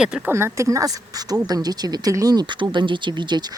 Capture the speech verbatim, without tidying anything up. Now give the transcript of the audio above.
Tylko na tych nazw pszczół będziecie, tych linii pszczół będziecie widzieć.